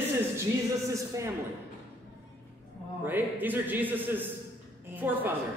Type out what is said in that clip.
This is Jesus' family, right? These are Jesus' forefathers.